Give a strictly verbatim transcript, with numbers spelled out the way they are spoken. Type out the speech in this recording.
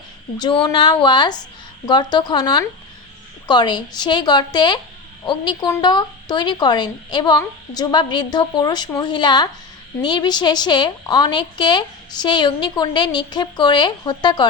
জোনাওয়াস গর্ত খনন করে সেই গর্তে অগ্নিকুণ্ড তৈরি করেন এবং যুবা, বৃদ্ধ, পুরুষ, মহিলা নির্বিশেষে অনেককে সেই অগ্নিকুণ্ডে নিক্ষেপ করে হত্যা করেন।